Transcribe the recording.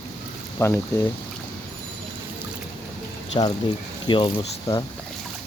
পানিতে চারদিক কি অবস্থা।